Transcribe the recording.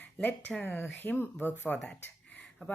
Let him work for that. അപ്പോൾ.